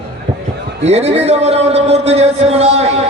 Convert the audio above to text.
8వ రౌండ్ పూర్తి చేసుకున్నాయి.